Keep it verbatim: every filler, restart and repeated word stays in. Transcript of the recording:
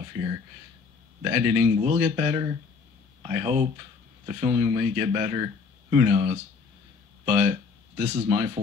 Here. The editing will get better. I hope. The filming may get better. Who knows? But this is my